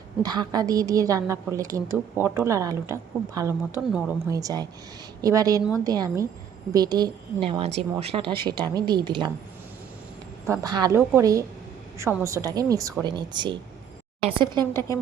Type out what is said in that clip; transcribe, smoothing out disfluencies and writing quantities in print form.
ঢাকা দিয়ে দিয়ে রান্না করলে কিন্তু পটল আর আলুটা খুব ভালো মতো নরম হয়ে যায়। এবার এর মধ্যে আমি বেটে নেওয়া যে মশলাটা সেটা আমি দিয়ে দিলাম। বা ভালো করে সমস্তটাকে মিক্স করে নিচ্ছি। গ্যাসের ফ্লেমটাকে।